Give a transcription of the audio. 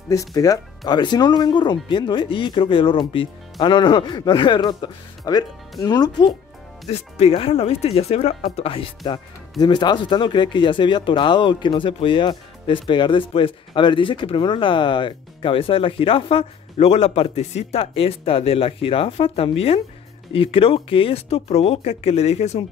Despegar. A ver si no lo vengo rompiendo, ¿eh? Y creo que ya lo rompí. Ah, no, no, no lo he roto. A ver, no lo puedo despegar a la bestia. Ya se habrá... Ahí está. Se me estaba asustando, creía que ya se había atorado, que no se podía despegar después. A ver, dice que primero la cabeza de la jirafa, luego la partecita esta de la jirafa también. Y creo que esto provoca que le dejes un